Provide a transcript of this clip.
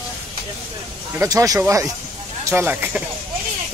এটা 600 ভাই, 6 লাখ।